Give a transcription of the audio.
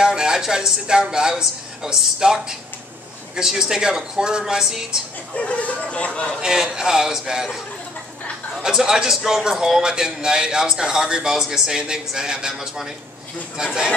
And I tried to sit down, but I was stuck because she was taking up a quarter of my seat. And oh, it was bad. I just drove her home at the end of the night. I was kind of hungry, but I wasn't going to say anything because I didn't have that much money. Type thing.